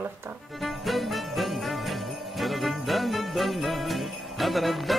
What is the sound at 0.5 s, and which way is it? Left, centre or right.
Jingle bell, centre.